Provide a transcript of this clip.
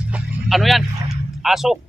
Ano yan? Aso.